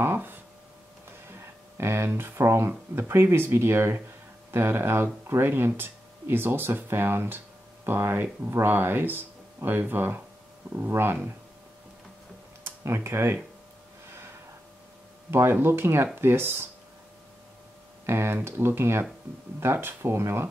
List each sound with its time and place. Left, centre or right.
0.0 s a sound: right
1.3 s speech: right
12.8 s speech: right
15.3 s speech: right
18.0 s speech: right